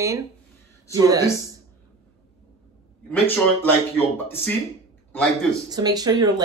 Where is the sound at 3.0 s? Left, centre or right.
Centre.